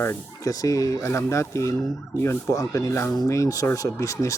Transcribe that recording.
Kasi alam natin, yun po ang kanilang main source of business.